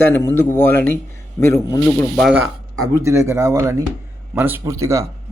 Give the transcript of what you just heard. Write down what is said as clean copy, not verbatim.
దాన్ని ముందుకు పోవాలని, మీరు ముందుకు బాగా అభివృద్ధిలోకి రావాలని మనస్ఫూర్తిగా.